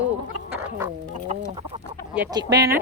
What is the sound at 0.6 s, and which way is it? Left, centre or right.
Chicken, centre.